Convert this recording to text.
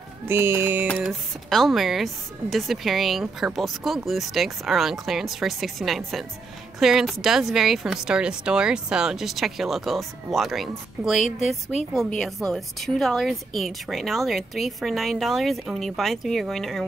These Elmer's disappearing purple school glue sticks are on clearance for 69 cents. Clearance does vary from store to store, so just check your local Walgreens. Glade this week will be as low as $2 each. Right now they're 3 for $9, and when you buy 3, you're going to earn